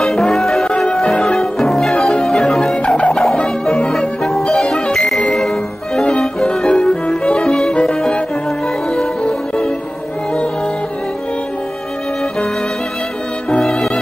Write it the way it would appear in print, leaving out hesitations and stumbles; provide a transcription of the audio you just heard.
(no speech)